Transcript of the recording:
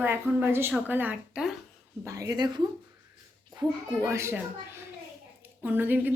এখন বাজে সকাল 8টা। বাইরে দেখো খুব কুয়াশা। অন্যদিন কিন্তু।